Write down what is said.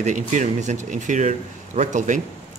The inferior rectal vein.